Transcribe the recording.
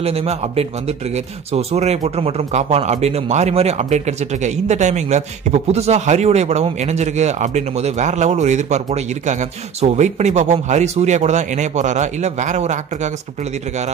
Update வந்துட்டு இருக்கு. So சூரரை போற்று மற்றும் காப்பான் அப்படின்னு மாறி மாறி அப்டேட் கிடைச்சிட்டு இருக்கு. இந்த டைமிங்ல இப்போ புதுசா ஹரியுடைய படமும் இணைஞ்சிருக்கு அப்படின்னும் போது வேற லெவல் ஒரு எதிர்பார்ப்போட இருக்காங்க. ஸோ வெயிட் பண்ணி பார்ப்போம், ஹரி சூர்யா கூட தான் இணைய போறாரா இல்ல வேற ஒரு ஆக்டருக்காக ஸ்கிரிப்ட் எழுதிட்டு இருக்காரா.